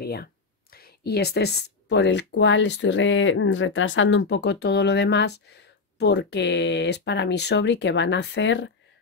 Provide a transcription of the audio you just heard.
Y este es por el cual estoy retrasando un poco todo lo demás, porque es para mi sobri que van a hacer.